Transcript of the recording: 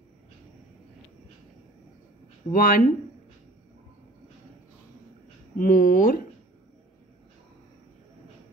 One more.